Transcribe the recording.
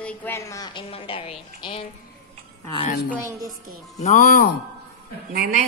Grandma in Mandarin, and she's playing this game. No. Nenek.